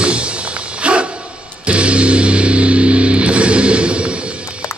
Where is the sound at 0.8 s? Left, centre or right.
Right.